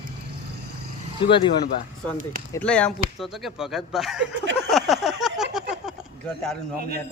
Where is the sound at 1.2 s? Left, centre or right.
Centre.